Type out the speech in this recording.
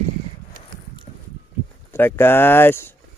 Trek guys.